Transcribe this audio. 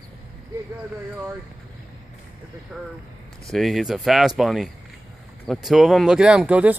Yeah, go there, Lori. At the curve. See, he's a fast bunny. Look, two of them. Look at them. Go this